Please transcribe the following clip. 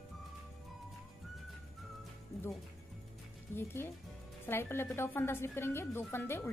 2, ये किए, सिलाई पर लपेटा हुआ फंदा स्लिप करेंगे, 2 फंदे।